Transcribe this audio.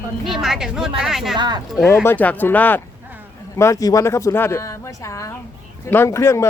นี่มาจากโน่นใต้นะ โอ้มาจากสุราษฎร์ มากี่วันแล้วครับสุราษฎร์เนี่ย เมื่อเช้า นั่งเครื่องมา